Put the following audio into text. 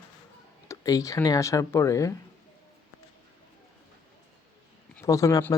তো এইখানে আসার পরে প্রথমে আপনার।